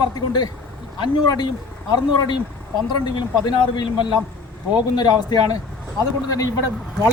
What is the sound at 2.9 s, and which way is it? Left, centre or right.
Speech, left.